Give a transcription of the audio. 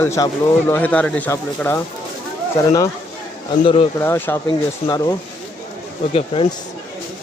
షాపులు, లోహితారెడ్డి షాపులు ఇక్కడ. సరేనా? అందరూ ఇక్కడ షాపింగ్ చేస్తున్నారు. Okay friends.